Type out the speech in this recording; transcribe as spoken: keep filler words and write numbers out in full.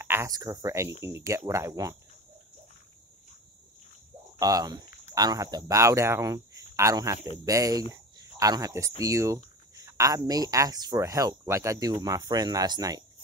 Ask her for anything to get what I want. Um, I don't have to bow down. I don't have to beg. I don't have to steal. I may ask for help like I did with my friend last night.